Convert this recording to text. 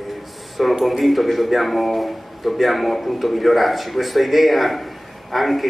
Sono convinto che dobbiamo appunto migliorarci. Questa idea anche